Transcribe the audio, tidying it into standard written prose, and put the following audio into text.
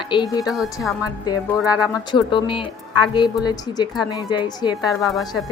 এই দুইটা হচ্ছে আমার দেবর আর আমার ছোট মেয়ে। আগেই বলেছি যেখানে যাই সে তার বাবার সাথে।